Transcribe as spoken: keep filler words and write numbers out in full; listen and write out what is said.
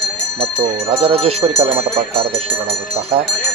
ಮತ್ತು ರಾಜರಾಜೇಶ್ವರಿ ಕಲಾಮಂಟಪ ಕಾರ್ಯದರ್ಶಿಗಳಾದಂತಹ.